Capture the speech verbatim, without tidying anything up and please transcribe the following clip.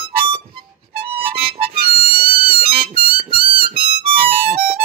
(no speech)